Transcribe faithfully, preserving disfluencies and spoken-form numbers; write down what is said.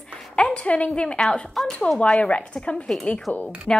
and turning them out onto a wire rack to completely cool. Now